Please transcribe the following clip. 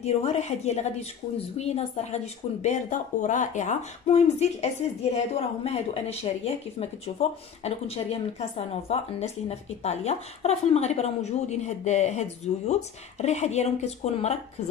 ديروها الريحة ديالها غادي تكون زوينة الصراحة، غادي تكون باردة ورائعة. المهم الزيت الأساس ديال هادو راه هما هادو أنا شارياه كيف ما كتشوفوا، أنا كنت شارياه من كاسانوفا، الناس اللي هنا في إيطاليا، راه في المغرب راه موجودين هاد الزيوت، الريحة ديالهم كتكون مركزه.